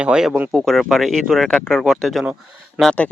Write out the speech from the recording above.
হয় এবং পুকুরের পাড়ে ইঁদুরের কাঁকড়ার গর্তের জন্য না থাকে।